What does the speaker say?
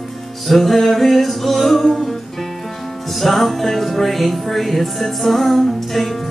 So there is glue to stop things breaking free. It sits on tape.